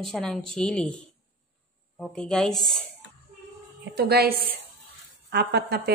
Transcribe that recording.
Siya ng chili. Okay guys. Ito guys, 4 na